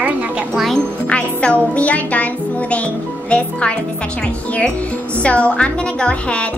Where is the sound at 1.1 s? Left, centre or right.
Centre.